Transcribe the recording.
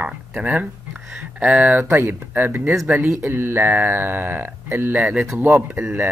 تمام. طيب، بالنسبة لطلاب.